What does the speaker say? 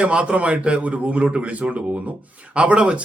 മാത്രമായിട്ട് ഒരു റൂമിലോട്ട് വിളിച്ചുകൊണ്ട് പോകുന്നു. അവിടെ വെച്ച്.